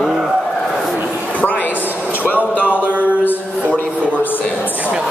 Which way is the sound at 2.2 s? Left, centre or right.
Left.